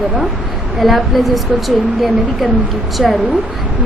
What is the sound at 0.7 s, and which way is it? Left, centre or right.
Speech, centre.